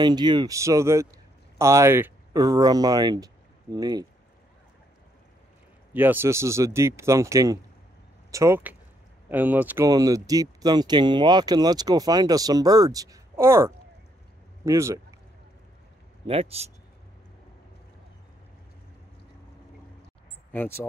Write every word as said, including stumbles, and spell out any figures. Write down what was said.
You so that I remind me. Yes, this is a deep thunking toke, and let's go on the deep thunking walk, and let's go find us some birds or music. Next. That's all.